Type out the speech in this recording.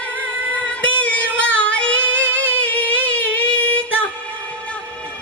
بالوعيد.